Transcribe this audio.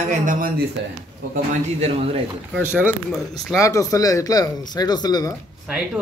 ఎంతమంది తీస్తారు? ఒక మంచి ఇద్దరు మందులు అవుతారు. శరత్ స్లాట్ వస్తలే, ఎట్లా సైట్ వస్తలేదా? సైట్.